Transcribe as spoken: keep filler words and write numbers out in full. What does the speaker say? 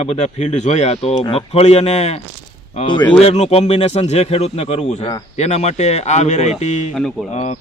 બધા ફિલ્ડ જોયા તો મગફળી અને અ, તુવેર. તુવેરનું કોમ્બિનેશન જે ખેડૂતને કરવું છે હા. તેના માટે આ અનુકૂળ. વેરાયટી અનુકૂળ.